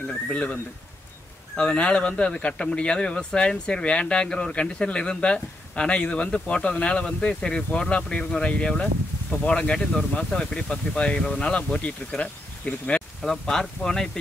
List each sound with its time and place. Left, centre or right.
0.3 s speech: left
1.6 s speech: centre
13.2 s speech: centre